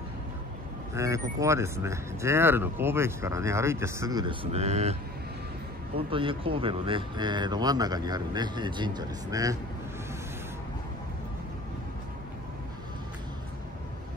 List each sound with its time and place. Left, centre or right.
0.9 s speech: centre
5.9 s speech: right